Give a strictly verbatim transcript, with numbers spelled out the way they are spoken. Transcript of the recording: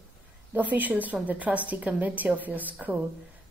The officials from the trustee committee of your school.